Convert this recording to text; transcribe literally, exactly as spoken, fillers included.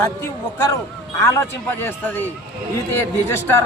ప్రతి ఒక్కరూ ఆలోచింపజేస్తుంది. ఇది డిజాస్టర్.